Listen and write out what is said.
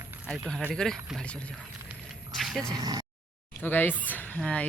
আর একটু হাঁটাহাঁটি করে বাড়ি চলে যাবো, ঠিক আছে? তো গাইস।